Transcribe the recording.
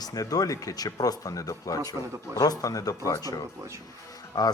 Недоліки чи просто недоплачував? Просто недоплачував. Просто недоплачував. Просто недоплачував. А